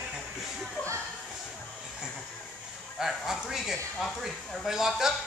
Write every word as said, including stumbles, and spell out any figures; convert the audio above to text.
All right, on three again. On three. Everybody locked up?